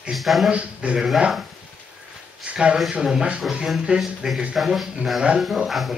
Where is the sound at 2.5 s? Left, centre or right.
Centre.